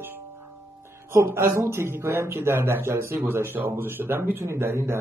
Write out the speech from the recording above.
خب، از اون تکنیک هم که در 10 جلسه گذشته آموزش دادم می‌تونیم در این.